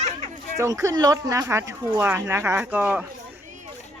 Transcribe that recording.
ส่งขึ้นรถนะคะ ทัวร์นะคะก็